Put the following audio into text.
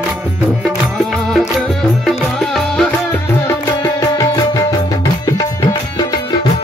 लाज रखिया है हमें।